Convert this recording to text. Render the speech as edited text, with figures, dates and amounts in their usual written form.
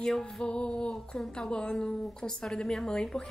E eu vou contar o ano no consultório da minha mãe, porque